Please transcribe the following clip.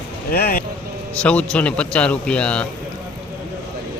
1450 રૂપિયા.